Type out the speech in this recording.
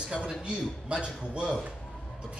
Discovered a new magical world. The